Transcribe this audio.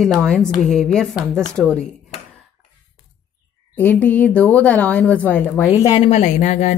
Lion's behaviour from the story. ఏంటి? Though the lion was wild, wild animal అయినా కానీ.